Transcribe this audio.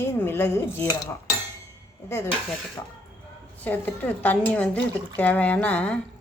மிளகு, ஜீரகம் இதை இதில் சேர்த்துட்டோம். சேர்த்துட்டு தண்ணி வந்து இதுக்கு தேவையான.